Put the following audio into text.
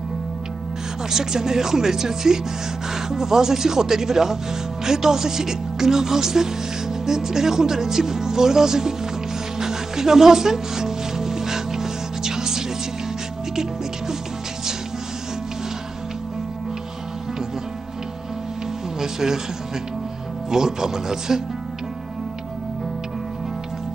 Արշակ ջան, երեխուն վերցրեցի, վազեցի խոտերի վրա, հետո ասեցի գնամ հասնեմ, հենց երեխուն դրեցի, որ վազեմ, գնամ հասնեմ, չհասցրեցի, մեկ էլ մեքենան պայթեց։ Այս երեխան մի որբ ա մնացել։